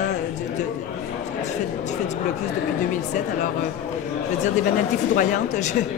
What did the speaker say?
Tu fais du blocus depuis 2007, alors je veux dire des banalités foudroyantes.